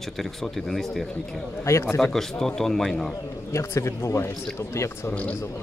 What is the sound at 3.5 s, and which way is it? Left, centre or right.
A man's voice, left.